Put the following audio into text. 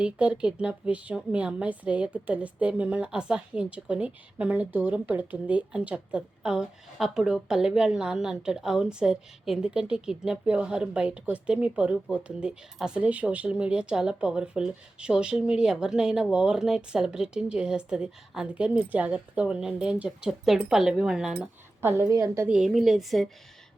Srikar kidnap విషయం మీ అమ్మాయి శ్రేయకు తెలిస్తే మిమ్మల్ని అసహ్యించుకొని మిమ్మల్ని దూరం పెడుతుంది అని చెప్తుంది. అప్పుడు పల్లవి వాళ్ళ నాన్న అంటాడు, అవును సార్, ఎందుకంటే కిడ్నాప్ వ్యవహారం బయటకు వస్తే మీ పరువు పోతుంది. అసలే సోషల్ మీడియా చాలా powerful. Social media ఎవరినైనా ఓవర్ నైట్ సెలబ్రిటీని చేసేస్తుంది. అందుకని మీరు జాగ్రత్తగా ఉండండి అని చెప్తాడు పల్లవి వాళ్ళ నాన్న. పల్లవి అంటది, ఏమీ లేదు సార్.